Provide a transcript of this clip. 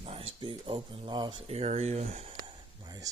Nice big open loft area. Nice.